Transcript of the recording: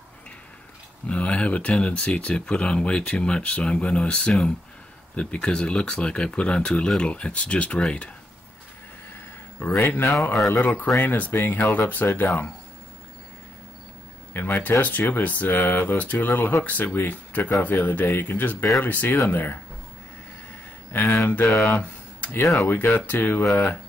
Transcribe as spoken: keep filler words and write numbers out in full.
Now I have a tendency to put on way too much, so I'm going to assume that because it looks like I put on too little, it's just right. Right now, our little crane is being held upside down. In my test tube is uh, those two little hooks that we took off the other day. You can just barely see them there. And uh, yeah, we got to uh,